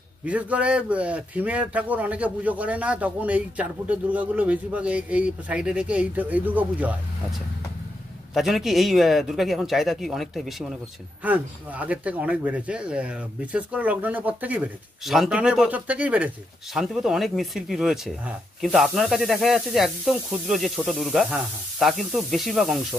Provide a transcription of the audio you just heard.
বিশেষ করে থিমের ঠাকুর অনেকে পুজো করে না, তখন এই 4 ফুটের দুর্গাগুলো বেশিরভাগ এই সাইডে রেখে এই দুর্গা পুজো হয়। আচ্ছা, তার জন্য কি এই দুর্গা কি এখন চাহিদা কি অনেকটাই বেশি মনে করছেন? হ্যাঁ, আগের থেকে অনেক বেড়েছে, বিশেষ করে লকডাউনের পর থেকেই বেড়েছে, লকডাউনের বছর থেকেই বেড়েছে। শান্তিপুরে অনেক মৃৎশিল্পী রয়েছে, হ্যাঁ। কিন্তু আপনার কাছে দেখা যাচ্ছে যে একদম ক্ষুদ্র যে ছোট দুর্গা, হ্যাঁ, তা কিন্তু বেশিরভাগ অংশ।